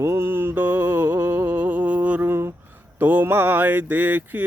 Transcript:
সুন্দর, তোমায় দেখি।